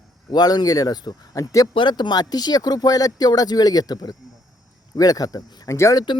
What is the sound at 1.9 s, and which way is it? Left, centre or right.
Speech, left.